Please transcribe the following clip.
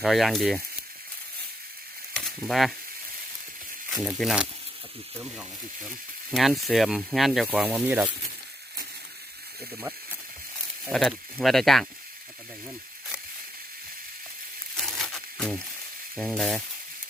เขาอย่างดี บ้า เนี่ยพี่น้อง อาชีพเสริมพี่น้องอาชีพเสริม งานเสื่อมงานเจ้าของว่ามีดอก เอ็ดเดมัด ว่าแต่จ้าง แต่ได้เงิน นี่เป็นไง